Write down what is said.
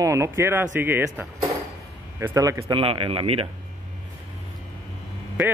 No quiera, sigue esta. Esta es la que está en la mira.